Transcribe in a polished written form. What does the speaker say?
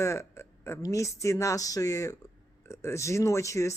В місті нашої жіночої.